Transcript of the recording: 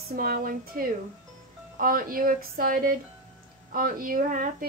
Smiling too. Aren't you excited? Aren't you happy?